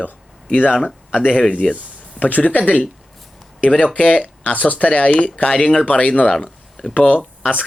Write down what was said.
ഇതാണ് അദ്ദേഹം എഴുതിയത്. അപ്പോൾ ചുരുക്കത്തിൽ ഇവരൊക്കെ അസ്വസ്ഥരായി കാര്യങ്ങൾ പറയുന്നതാണ്. ഇപ്പോൾ.